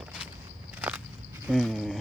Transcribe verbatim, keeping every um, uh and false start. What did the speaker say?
อืม